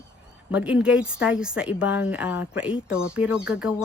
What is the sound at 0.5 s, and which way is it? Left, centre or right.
Speech, centre.